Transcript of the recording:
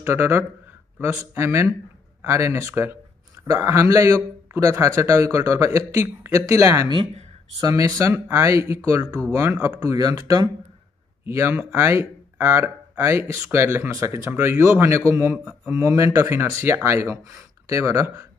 Dot dot plus MN RN square। र हामीलाई यो कुरा थाहा छ, टाउ equal to alpha. यतिलाई हामी summation I equal to 1 up to nth term MI RI square लेख्न सकिन्छ र यो भनेको moment of inertia I हो। त्यही भएर।